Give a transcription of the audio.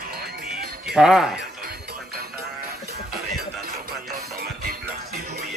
Pa.